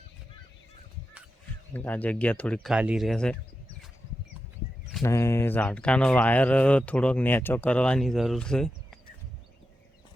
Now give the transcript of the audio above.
આ જગ્યા થોડી ખાલી રહેશે ને ઝાટકાનો વાયર થોડોક નેચો કરવાની જરૂર છે.